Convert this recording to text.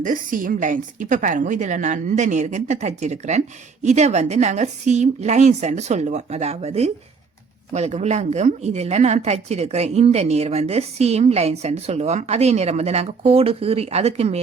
Seam lines. இப்போ பாருங்க, இதில் நான் இந்த நேருக்கு இந்த தச்சிருக்கிறேன். இதை வந்து நாங்கள் சீம் லைன்ஸ் சொல்லுவோம். அதாவது உங்களுக்கு விளங்கும். இதில் நான் தச்சிருக்கிறேன் இந்த நேர் வந்து சீம் லைன்ஸ் சொல்லுவோம். அதே நேரம் வந்து நாங்கள் கோடு கீறி அதுக்கு மேலே.